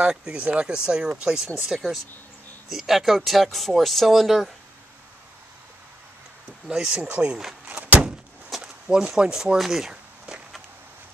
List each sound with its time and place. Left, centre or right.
0.0 s speech: centre
6.7 s speech: centre
7.0 s speech: right
7.6 s door: right
8.5 s a sound: centre
9.2 s speech: centre